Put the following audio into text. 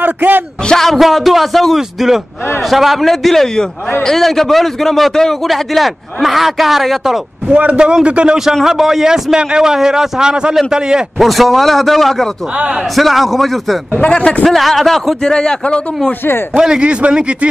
Arkeen. Shacabku hadduu asagu isdilo, Shabaabna dilayo, ciidanka booliskuna mootooyinka ku dhex dilaan, maxaa ka haraya talow? War dogonka kanow shanhab oo yeesmeen ewa heraas haanasalentaliye. War Soomaali hadday wax garato, silacan kuma jirteen. Naga tag, silaca adaa ku jira, yaa kalood u muushihe. Weligiisba ninkii.